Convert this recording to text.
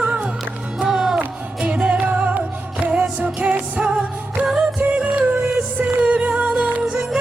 뭐 이대로 계속해서 버티고 있으면 언젠가.